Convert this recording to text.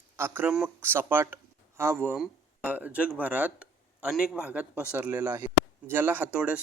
आक्रमक सपाट हा वर्म जगभरात अनेक भागात पसरलेला आहे, ज्याला हातोड्या.